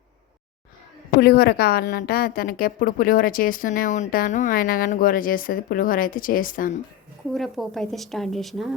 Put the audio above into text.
పులిహోర కావాలంట తనకి. ఎప్పుడు పులిహోర చేస్తూనే ఉంటాను, అయినా కానీ గోల చేస్తుంది. పులిహోర అయితే చేస్తాను. కూర పోపు అయితే స్టార్ట్ చేసిన.